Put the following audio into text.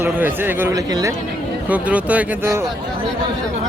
Load হয়েছে। এই গরুগুলো কিনলে খুব দ্রুতই কিন্তু।